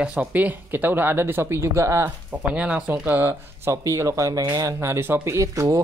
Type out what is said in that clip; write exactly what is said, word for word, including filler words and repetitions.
Ya, Shopee, kita udah ada di Shopee juga ah. Pokoknya langsung ke Shopee kalau kalian pengen. Nah, di Shopee itu.